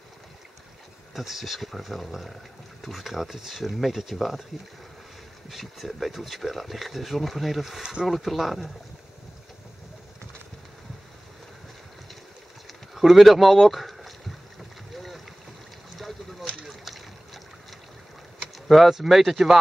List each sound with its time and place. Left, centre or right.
1.1 s speech: centre
5.5 s speech: centre
7.8 s speech: centre
8.1 s speech: centre
12.9 s speech: centre
15.0 s vehicle: centre
16.0 s a sound: centre
16.6 s boat: centre
18.7 s speech: centre